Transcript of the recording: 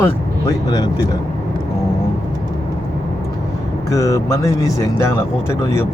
เฮ้ยอะไรมันติดอ่ะอ๋อ คือมันไม่มีเสียงดังหรอกคงเทคโนโลยี